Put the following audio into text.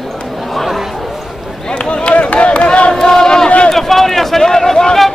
Fabri a salir al otro campo.